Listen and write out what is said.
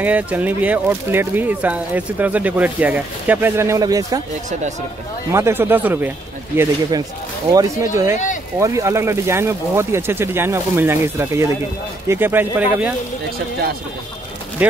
चलनी भी है और प्लेट भी इसी तरह से डेकोरेट किया गया। क्या प्राइस रहने वाला भैया इसका? 110 रुपये। मात्र 110 रुपये। ये देखिए फ्रेंड्स, और इसमें जो है और भी अलग अलग डिजाइन में बहुत ही अच्छे अच्छे डिजाइन में आपको मिल जाएंगे इस तरह का। ये देखिए, ये क्या प्राइस पड़ेगा भैया? 150 रुपये।